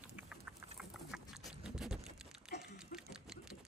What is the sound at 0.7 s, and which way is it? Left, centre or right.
Patter, centre.